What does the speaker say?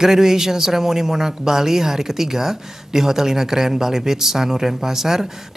Graduation Ceremony Monarch Bali hari ketiga di Hotel Inna Grand Bali Beach, Sanur, Denpasar.